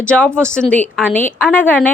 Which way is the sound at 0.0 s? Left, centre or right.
Centre.